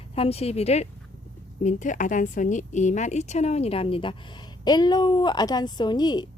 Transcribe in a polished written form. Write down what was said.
31일 민트 아단소니 22,000원이랍니다. 옐로우 아단소니.